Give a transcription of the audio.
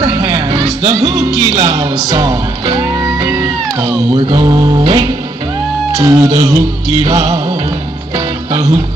Hands, the Hukilau song. Oh, we're going to the Hukilau, the